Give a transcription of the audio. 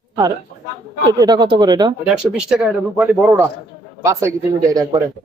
আর এটা কত করে এটা? এটা 120 টাকা, এটা রূপালি বড়টা বাসায় কি তুমি এটা একবারে।